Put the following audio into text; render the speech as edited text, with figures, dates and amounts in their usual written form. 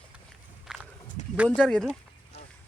दोन चार घेतले.